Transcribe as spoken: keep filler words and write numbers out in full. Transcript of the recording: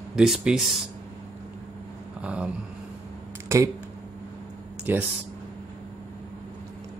This piece, um, cape, yes.